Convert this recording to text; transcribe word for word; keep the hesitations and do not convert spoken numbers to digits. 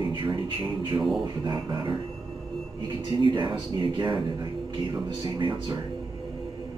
Or any change at all for that matter. He continued to ask me again, and I gave him the same answer.